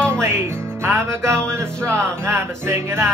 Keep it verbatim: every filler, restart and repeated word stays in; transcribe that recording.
Lonely. I'm a going strong. I'm a singing.